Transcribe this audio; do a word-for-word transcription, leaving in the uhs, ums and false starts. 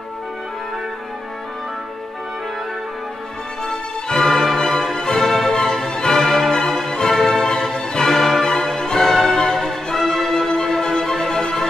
(no speech)